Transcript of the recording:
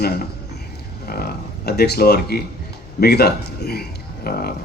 అధ్యక్షుల వారికి, మిగతా.